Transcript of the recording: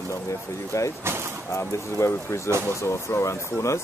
Down there for you guys. This is where we preserve most of our flora and faunas.